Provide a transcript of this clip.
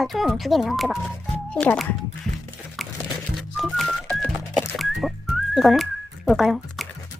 총 두 개네요. 대박. 신기하다. 이렇게. 어? 이거는 뭘까요?